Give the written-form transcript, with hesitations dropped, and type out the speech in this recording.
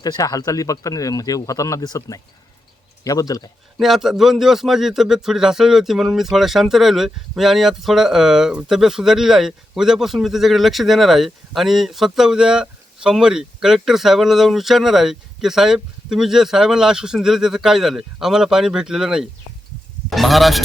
तशा हालचाली बघताना म्हणजे होताना दिसत नाही, याबद्दल काय? नाही, आता 2 दिवस माझी तब्येत थोडी ढासळली होती म्हणून मी थोडा शांत राहिलो आहे मी आणि आता थोडा तब्येत सुधारलेली आहे. उद्यापासून मी त्याच्याकडे लक्ष देणार आहे आणि स्वतः उद्या सोमवारी कलेक्टर साहेबांना जाऊन विचारणार आहे की साहेब, तुम्ही जे साहेबांना आश्वासन दिलं त्याचं काय झालं? आम्हाला पाणी भेटलेलं नाही. महाराष्ट्र.